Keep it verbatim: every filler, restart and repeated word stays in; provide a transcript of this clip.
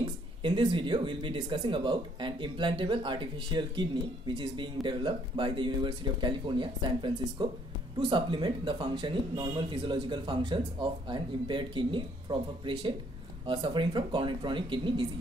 In this video, we'll be discussing about an implantable artificial kidney which is being developed by the University of California, San Francisco to supplement the functioning normal physiological functions of an impaired kidney from a patient uh, suffering from chronic, chronic kidney disease.